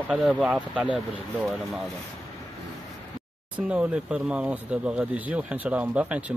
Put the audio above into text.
وقال عافط عليها برجلو على ما أظن. نتسناو les permanences دابا غادي يجيو حيت راهم باقيين.